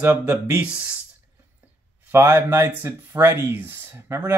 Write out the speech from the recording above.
Of the Beast. Five Nights at Freddy's. Remember that?